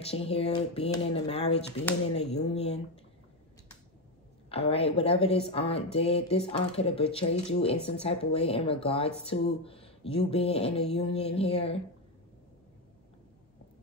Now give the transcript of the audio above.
Here, being in a marriage, being in a union. All right, whatever this aunt did, this aunt could have betrayed you in some type of way in regards to you being in a union here.